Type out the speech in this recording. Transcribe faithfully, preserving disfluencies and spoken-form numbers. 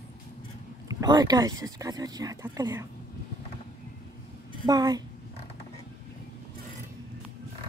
Alright guys, subscribe to my channel. Talk later. Bye.